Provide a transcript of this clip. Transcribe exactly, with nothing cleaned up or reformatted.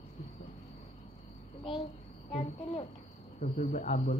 नहीं, दर्द नहीं होता। तो फिर आप बोलो।